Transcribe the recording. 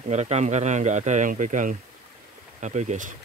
Ngerekam karena nggak ada yang pegang HP guys.